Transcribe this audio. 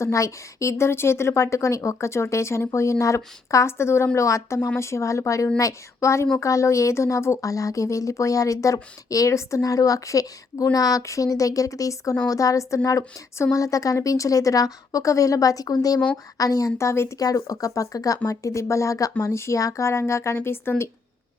ఉన్నాయి. ఇద్దరు చేతులు పట్టుకొని ఒక్కచోటే చనిపోయి ఉన్నారు. కాస్త దూరంలో అత్తమామ శవాలు పడి ఉన్నాయి. వారి ముఖాల్లో ఏదో నవ్వు. అలాగే వెళ్ళిపోయారు ఇద్దరు. ఏడుస్తున్నాడు అక్షయ్. గుణ అక్షయ్ని దగ్గరికి తీసుకొని ఓదారుస్తున్నాడు. సుమలత కనిపించలేదురా, ఒకవేళ బతికుందేమో అని అంతా వెతికాడు. ఒక పక్కగా మట్టి దిబ్బలాగా మనిషి ఆకారంగా కనిపిస్తుంది.